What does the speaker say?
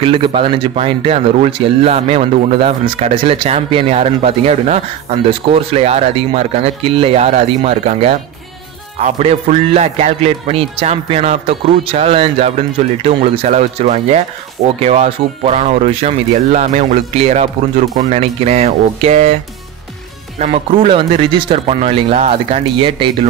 கில்லுக்கு 15 point. அந்த rules எல்லாமே வந்து ஒன்று தான் ஃப்ரெண்ட்ஸ். கடைசியில் சாம்பியன் யாருன்னு பார்த்தீங்க அப்படின்னா அந்த ஸ்கோர்ஸில் யார் அதிகமாக இருக்காங்க, கில்ல யார் அதிகமாக இருக்காங்க, அப்படியே ஃபுல்லாக கால்குலேட் பண்ணி champion of the crew challenge அப்படின்னு சொல்லிட்டு உங்களுக்கு செலவு வச்சுருவாங்க. ஓகேவா? சூப்பரான ஒரு விஷயம். இது எல்லாமே உங்களுக்கு கிளியராக புரிஞ்சிருக்கும்னு நினைக்கிறேன். ஓகே, நம்ம க்ரூவில் வந்து ரிஜிஸ்டர் பண்ணோம் இல்லைங்களா, அதுக்காண்டி ஏ டைட்டில்.